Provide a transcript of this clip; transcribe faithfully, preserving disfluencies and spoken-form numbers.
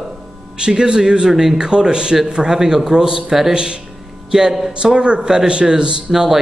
She gives a user named Coda shit for having a gross fetish, yet some of her fetishes, not like